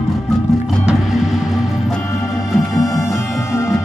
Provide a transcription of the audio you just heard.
(no speech)